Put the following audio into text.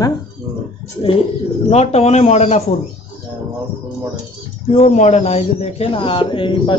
এই নটটা মনে হয় মডার্না ফুল, পিওর মডার্না। এই যে দেখেন, আর এই পাশে।